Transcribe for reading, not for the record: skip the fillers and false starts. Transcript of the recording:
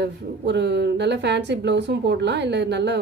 ஒரு நல்ல ஃபேன்சி ப்ளவுஸும் போடலாம், இல்லை நல்ல.